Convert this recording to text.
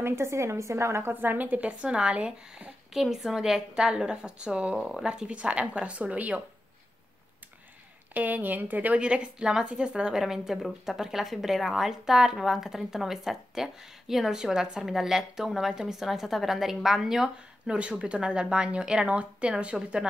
Seno mi sembrava una cosa talmente personale che mi sono detta: allora faccio l'artificiale ancora solo io. E niente, devo dire che la mastite è stata veramente brutta perché la febbre era alta, arrivava anche a 39,7. Io non riuscivo ad alzarmi dal letto, una volta mi sono alzata per andare in bagno, non riuscivo più a tornare dal bagno, era notte, non riuscivo più a tornare.